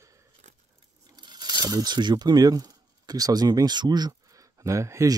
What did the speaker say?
Acabou de surgir o primeiro, cristalzinho bem sujo, né?